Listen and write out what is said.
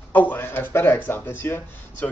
Oh, I have better examples here. So